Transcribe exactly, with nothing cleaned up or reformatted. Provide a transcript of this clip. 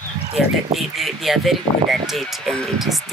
They are, they, they, they are very good at it and it is.